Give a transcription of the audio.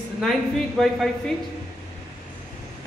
9 feet by 5 feet.